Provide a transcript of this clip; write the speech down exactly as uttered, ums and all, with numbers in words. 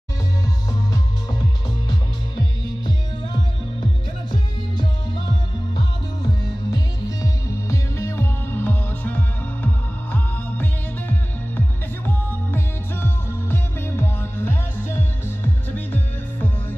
Make it right. Can I change your mind? I'll do anything. Give me one more try. I'll be there if you want me to. Give me one last chance to be there for you.